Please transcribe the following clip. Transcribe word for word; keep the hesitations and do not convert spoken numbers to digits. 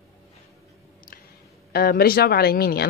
آه ماليش دعوه على يميني أنا.